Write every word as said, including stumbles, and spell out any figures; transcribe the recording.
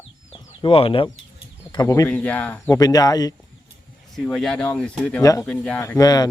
คือว่าเนี่ยก็บ่มี เป็นยา บ่เป็นยาอีก ซื้อว่ายาดองซื้อแต่ว่าบ่เป็นยา แม่น.